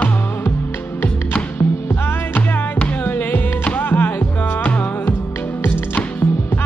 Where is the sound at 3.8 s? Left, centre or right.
Left.